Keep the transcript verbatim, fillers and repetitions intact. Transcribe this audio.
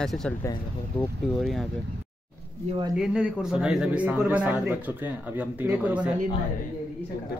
ऐसे चलते हैं, देखो धूप भी हो रही है यहाँ पे। ये वाली है एक और बना ली, एक और बना ली, बज चुके हैं अभी हम तीनों वहीं से आए हैं।